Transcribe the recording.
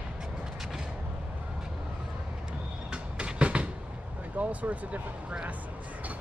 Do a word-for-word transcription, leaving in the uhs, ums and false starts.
Like all sorts of different grasses.